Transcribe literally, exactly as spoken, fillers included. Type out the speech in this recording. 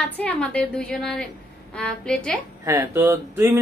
আছে আমাদের দুইজনের প্লেটে। হ্যাঁ, তো দুই।